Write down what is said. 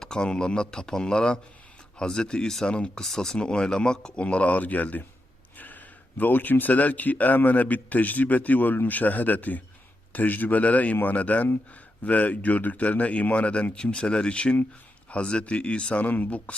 Kanunlarına tapanlara Hz. İsa'nın kıssasını onaylamak onlara ağır geldi. Ve o kimseler ki amene bit tecribeti vel müşahedeti, tecrübelere iman eden ve gördüklerine iman eden kimseler için Hz. İsa'nın bu